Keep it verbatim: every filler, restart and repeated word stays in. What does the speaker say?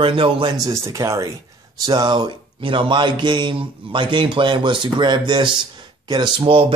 Are no lenses to carry. So, you know, my game, my game plan was to grab this, get a small